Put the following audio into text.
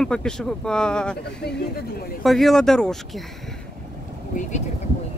По велодорожке. Ой, ветер такой.